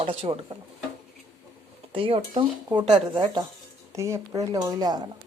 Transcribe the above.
ഉടച്ചു കൊടുക്കണം. തീ ഒട്ടും കൂട്ടരുത് കേട്ടോ, തീ എപ്പോഴും ലോയിലാകണം.